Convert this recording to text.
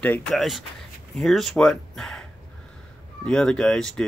Date, guys. Here's what the other guys do.